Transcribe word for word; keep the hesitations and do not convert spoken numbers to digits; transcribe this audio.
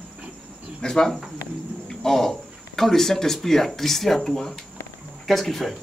N'est-ce pas? Or, quand le Saint-Esprit est attristé à toi, qu'est-ce qu'il fait?